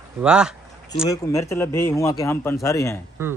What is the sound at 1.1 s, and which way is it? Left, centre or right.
A man's voice, centre.